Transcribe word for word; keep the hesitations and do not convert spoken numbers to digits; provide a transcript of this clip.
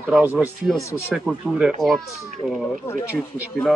Pravi, zvrstijo se vse kulture od uh, začetku špinače.